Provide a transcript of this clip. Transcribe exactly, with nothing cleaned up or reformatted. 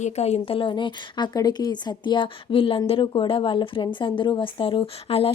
ఇక ఇంతలోనే అక్కడికి సత్య వీళ్ళందరూ కూడా వాళ్ళ ఫ్రెండ్స్ అందరూ వస్తారు. అలా.